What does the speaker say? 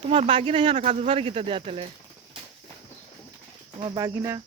তোমার বাগিনা হেন খাজুর ফারে কিতা দেয়া তাহলে? তোমার বাগিনা।